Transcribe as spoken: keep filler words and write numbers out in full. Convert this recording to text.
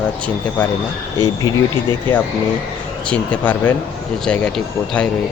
চিনতে পারি না। এই ভিডিওটি দেখে আপনি চিনতে পারবেন যে জায়গাটি কোথায় রয়েছে।